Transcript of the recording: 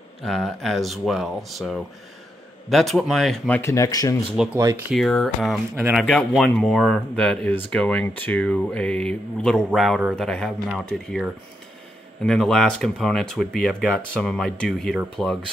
as well. So that's what my connections look like here. And then I've got one more that is going to a little router that I have mounted here. And then the last components would be I've got some of my dew heater plugs.